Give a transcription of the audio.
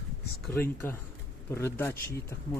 Скринька передачі, її так можна.